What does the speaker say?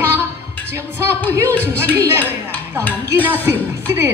啊，情操不休就是你啊！老人囡仔性，是的。